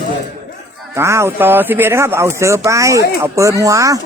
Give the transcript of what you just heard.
9-11นะครับ เอาเสือไป เอาเปิดหัว